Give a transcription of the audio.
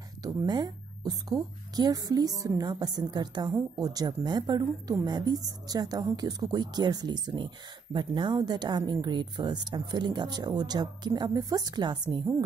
तो मैं उसको केयरफुली सुनना पसंद करता हूँ और जब मैं पढ़ूँ तो मैं भी चाहता हूँ कि उसको कोई केयरफुली सुने। But now that I am in grade first, I am feeling up, और जब कि मैं अब मैं फर्स्ट क्लास में हूँ।